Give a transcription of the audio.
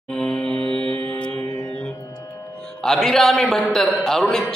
Abirami butter அருளிச்.